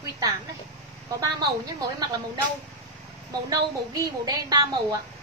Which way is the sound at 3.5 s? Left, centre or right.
Centre.